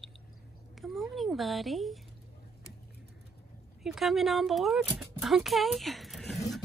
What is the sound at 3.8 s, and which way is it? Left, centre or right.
Speech, centre.